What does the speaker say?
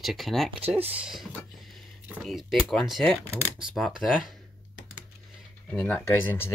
To connectors, these big ones here. Oh, spark there. And then that goes into